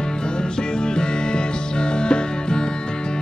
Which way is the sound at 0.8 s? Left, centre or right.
Left.